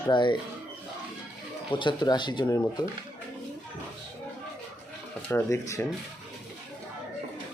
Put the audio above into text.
প্রায় 75-80 জনের মতো আপনারা দেখছেন।